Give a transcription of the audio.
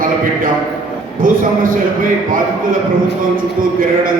తలపెట్టాం. భూ సమస్యలపై బాధితుల ప్రభుత్వం చుట్టూ తిరగడం.